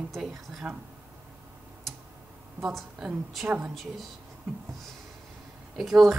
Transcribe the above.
Tegen te gaan. Wat een challenge is. Ik wilde